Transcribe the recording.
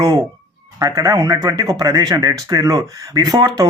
అక్కడ ఉన్నటువంటి ఒక ప్రదేశం రెడ్ స్క్వేర్లో బిఫోర్.